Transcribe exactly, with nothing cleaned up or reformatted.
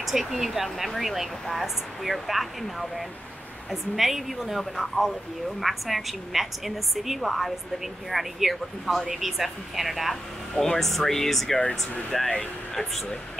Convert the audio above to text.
Taking you down memory lane with us, we are back in Melbourne. As many of you will know, but not all of you, Max and I actually met in the city while I was living here on a year working holiday visa from Canada. Almost three years ago to the day, actually.